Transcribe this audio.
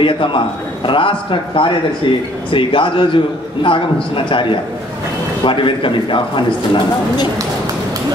ప్రియతమ రాష్ట్ర కార్యదర్శి శ్రీ గాజోజు నాగభూషణాచార్య వారి వేదిక మీకు ఆహ్వానిస్తున్నాను.